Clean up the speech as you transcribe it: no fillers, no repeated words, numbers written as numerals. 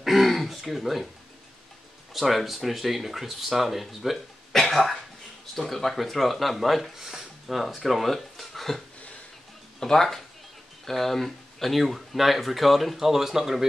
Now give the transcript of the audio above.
Excuse me. Sorry, I've just finished eating a crisp sarnie. It's a bit stuck at the back of my throat. Never mind. Right, let's get on with it. I'm back. A new night of recording, although it's not going to be